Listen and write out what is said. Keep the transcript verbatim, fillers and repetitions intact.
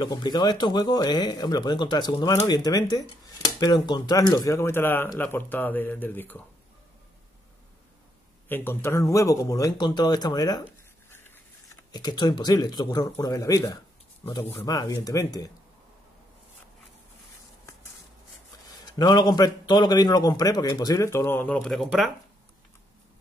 Lo complicado de estos juegos es, hombre, lo pueden encontrar de segunda mano, evidentemente, pero encontrarlo, fíjate cómo está la, la portada de, del disco. Encontrarlo nuevo como lo he encontrado de esta manera, es que esto es imposible, esto te ocurre una vez en la vida, no te ocurre más, evidentemente. No lo compré, todo lo que vi no lo compré porque es imposible, todo no, no lo podía comprar.